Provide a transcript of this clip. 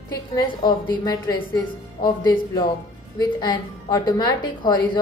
Thickness of the matrices of this block with an automatic